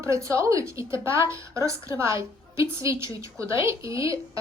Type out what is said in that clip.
Пропрацьовують і тебе розкривають, підсвічують куди і.